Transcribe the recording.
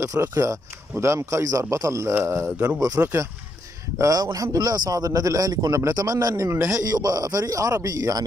افريقيا قدام كايزر بطل جنوب افريقيا. والحمد لله صعد النادي الأهلي. كنا بنتمنى ان النهائي يبقى فريق عربي يعني.